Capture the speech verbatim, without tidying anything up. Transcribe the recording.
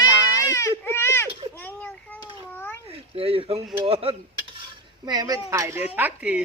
นั่นอยู่ข้างบน เสืออยู่ข้างบน แม่ไม่ถ่ายเดี๋ยวชักที